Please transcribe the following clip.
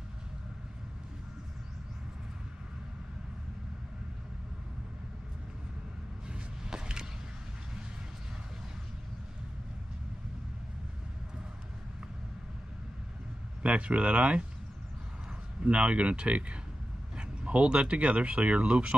Back through that eye. Now you're going to take and hold that together so your loops don't